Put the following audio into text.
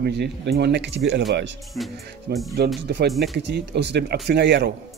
Ni dañoo nekk ci biir élevage. Loolu dafa nekk ci aussi tamit ak fi nga yaroo.